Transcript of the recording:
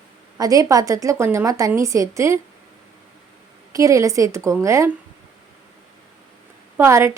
அதே பாத்திரத்தில் கொஞ்சமாக தண்ணி சேர்த்து கீரையில் சேர்த்துக்கோங்க. இப்போ அரை.